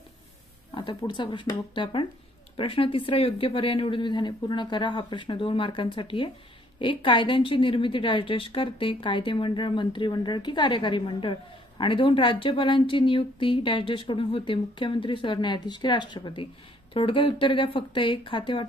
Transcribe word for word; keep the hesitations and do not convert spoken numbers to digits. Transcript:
आता पुढचा प्रश्न बघतोय आपण. प्रश्न तिसरा, योग्य पर्याय निवडून विधाने पूर्ण करा. हा प्रश्न दोन मार्कांसाठी आहे. एक, कायद्यांची निर्मिती डॅश डॅश करते, कायदेमंडळ, मंत्रिमंडळ की कार्यकारी मंडळ. आणि दोन, राज्यपालांची नियुक्ती डॅश डॅश कडून होते, मुख्यमंत्री, सरन्यायाधीश की राष्ट्रपती. थोडक्यात उत्तर द्या फक्त. एक, खाते.